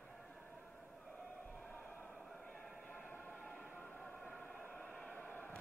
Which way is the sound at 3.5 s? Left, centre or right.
Left.